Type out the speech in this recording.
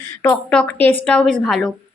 টক টক টেস্টটাও বেশ ভালো।